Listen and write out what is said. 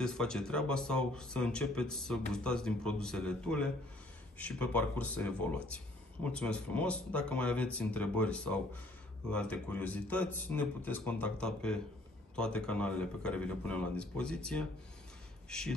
Face treaba sau să începeți să gustați din produsele Thule și pe parcurs să evoluați. Mulțumesc frumos! Dacă mai aveți întrebări sau alte curiozități, ne puteți contacta pe toate canalele pe care vi le punem la dispoziție și